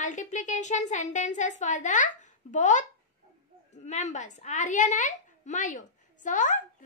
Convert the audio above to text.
Multiplication sentences for the both members, Aryan and Mayur. So